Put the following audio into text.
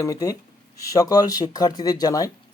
একাডেমিতে সকল শিক্ষার্থীদের জানাই।